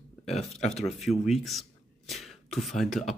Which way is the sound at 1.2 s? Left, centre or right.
Centre.